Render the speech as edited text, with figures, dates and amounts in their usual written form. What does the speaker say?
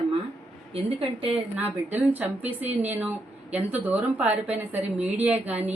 అమ్మా. ఎందుకంటే నా బిడ్డలను చంపేసి నేను ఎంత దూరం పారిపోయినా సరే మీడియా కానీ.